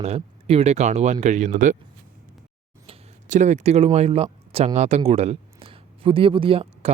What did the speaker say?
ഇവിടെ കാണുവാൻ കഴിയുന്നത്. ചില വ്യക്തികളുമായുള്ള ചങ്ങാത്തം കൂടൽ, പുതിയ പുതിയ.